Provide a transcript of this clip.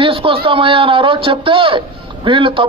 తీసుకొస్తామయ్యా అని ఆ రోజు చెప్తే వీళ్ళు.